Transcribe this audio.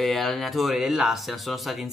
Allenatore dell'Arsenal sono stati.